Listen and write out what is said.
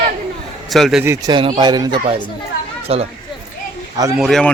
चल, त्याची इच्छा आहे ना पायऱ्याने तर पायऱ्याने. चला, आज मोरया.